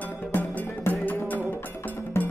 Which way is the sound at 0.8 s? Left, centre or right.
Left.